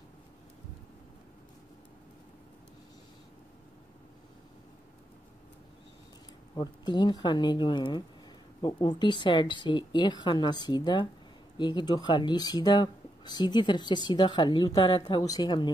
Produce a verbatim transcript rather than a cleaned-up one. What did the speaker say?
और तीन खाने जो हैं वो उल्टी साइड से एक खाना सीधा, एक जो खाली सीधा सीधी तरफ से सीधा खाली उतारा था उसे हमने।